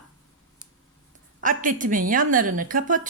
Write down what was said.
Atletimin yanlarını kapatıyorum.